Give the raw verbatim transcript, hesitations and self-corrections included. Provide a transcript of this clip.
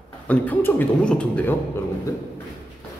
아니, 평점이 너무 좋던데요, 여러분들?